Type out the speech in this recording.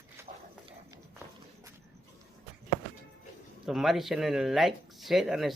તો મારી ચેનલને લાઈક, શેર અને